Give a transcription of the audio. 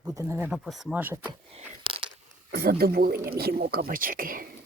Буде, мабуть, посмажити. З задоволенням їмо кабачки.